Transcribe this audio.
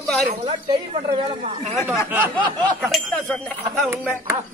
பாரு. அதெல்லாம் டெய்ல் பண்ற வேலைமா. ஆமா, கரெக்டா சொன்ன, அதான் உண்மை.